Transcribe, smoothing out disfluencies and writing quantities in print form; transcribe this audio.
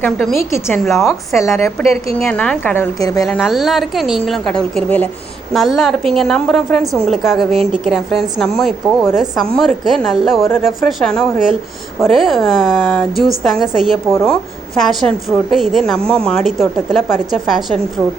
Welcome to me kitchen vlogs. எல்லோரும் எப்படி இருக்கீங்க? நான் கடவுள் கிருபையில் நல்லா இருக்கேன். நீங்களும் கடவுள் கிருபையில் நல்லா இருப்பீங்க நம்புகிறோம் ஃப்ரெண்ட்ஸ். உங்களுக்காக வேண்டிக்கிறேன் ஃப்ரெண்ட்ஸ். நம்ம இப்போது ஒரு சம்மருக்கு நல்ல ஒரு ரெஃப்ரெஷ்ஷான ஒரு ஜூஸ் தாங்க செய்ய போகிறோம். Fashion fruit. இது நம்ம மாடி தோட்டத்தில் பறித்த ஃபேஷன் ஃப்ரூட்.